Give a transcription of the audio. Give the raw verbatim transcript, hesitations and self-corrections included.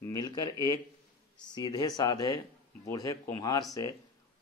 मिलकर एक सीधे साधे बूढ़े कुम्हार से।